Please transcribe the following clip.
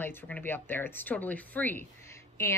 Lights were going to be up there. It's totally free.